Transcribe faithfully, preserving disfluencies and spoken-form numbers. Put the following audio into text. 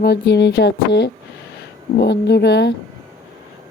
জিনিস আছে বন্ধুরা।